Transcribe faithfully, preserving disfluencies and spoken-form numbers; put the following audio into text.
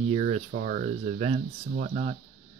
Year as far as events and whatnot.